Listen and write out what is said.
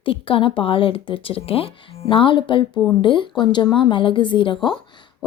திக்கான பால் எடுத்து வச்சுருக்கேன். 4 பல் பூண்டு, கொஞ்சமாக மிளகு சீரகம்,